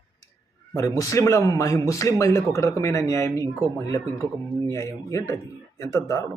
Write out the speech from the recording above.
మరి ముస్లిం మహిళకు ఒక రకమైన న్యాయం, ఇంకో మహిళకు ఇంకొక న్యాయం ఏంటది? ఎంత దారుణం.